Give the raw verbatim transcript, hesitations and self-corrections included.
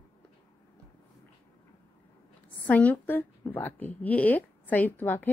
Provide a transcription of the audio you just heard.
संयुक्त वाक्य, ये एक संयुक्त वाक्य है।